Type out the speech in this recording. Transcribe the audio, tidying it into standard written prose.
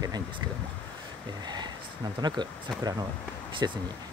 ないんですけども、なんとなく桜の季節に。